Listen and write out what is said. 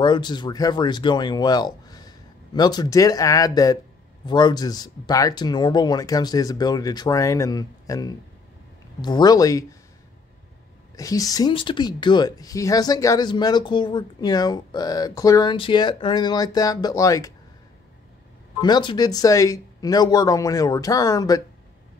Rhodes' recovery is going well. Meltzer did add that Rhodes is back to normal when it comes to his ability to train, and really, he seems to be good. He hasn't got his medical, clearance yet or anything like that, but like Meltzer did say no word on when he'll return, but